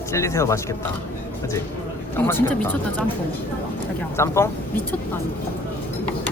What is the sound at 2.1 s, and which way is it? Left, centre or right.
Speech, centre.